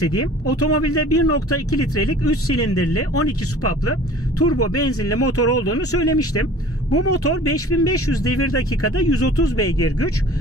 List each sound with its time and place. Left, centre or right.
0.0 s speech: left